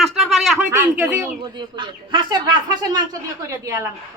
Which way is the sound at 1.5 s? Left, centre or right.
Right.